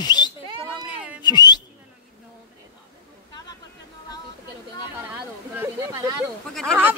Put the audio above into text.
Que lo tiene parado, que lo tiene parado. Porque tiene.